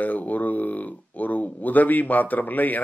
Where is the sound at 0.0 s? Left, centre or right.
Left.